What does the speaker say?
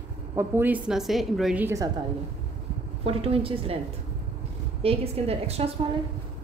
और पूरी इस तरह से एम्ब्रॉयडरी के साथ आ रही है। 42 inches length. एक इसके अंदर एक्स्ट्रा स्मॉल है।